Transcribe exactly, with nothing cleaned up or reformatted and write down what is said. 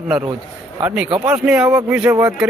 રોજ આજની કપાસની આવક વિશે વાત કરીએ.